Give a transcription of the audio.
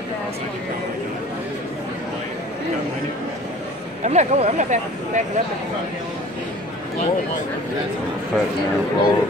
I'm not going. I'm not backing up anymore. Fat man.